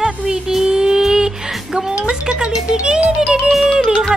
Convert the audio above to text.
Widih, gemes kakak lihat ini, lihat.